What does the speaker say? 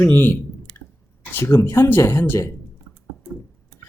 기준이 지금 현재.